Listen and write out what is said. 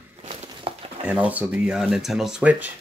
And also the Nintendo Switch.